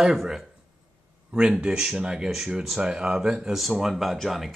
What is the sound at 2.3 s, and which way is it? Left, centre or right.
Speech, centre.